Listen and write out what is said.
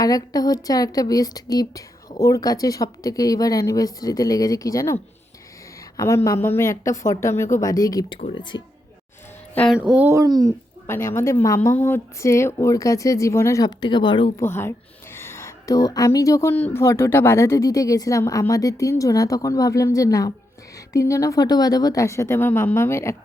আর একটা হচ্ছে, আর একটা বেস্ট গিফট ওর কাছে সবথেকে এবার অ্যানিভার্সারিতে লেগেছে কি জানো? আমার মামামের একটা ফটো আমি ওকে বাঁধিয়ে গিফট করেছি। কারণ ওর মানে আমাদের মামাম হচ্ছে ওর কাছে জীবনের সবথেকে বড় উপহার। তো আমি যখন ফটোটা বাঁধাতে দিতে গেছিলাম আমাদের তিনজনা, তখন ভাবলাম যে না, তিনজনা ফটো বাঁধাবো, তার সাথে আমার মাম্মামের।